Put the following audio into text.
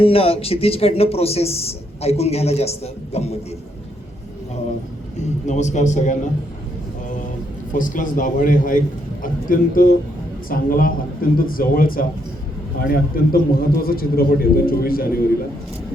क्षितिजकडनं process ऐकून घ्यायला जास्त गंमत येईल. नमस्कार सगळ्यांना. फर्स्ट क्लास दाभाडे हा एक अत्यंत चांगला, अत्यंत जवळचा आणि अत्यंत महत्त्वाचा चित्रपट येतो 24 जानेवारीला.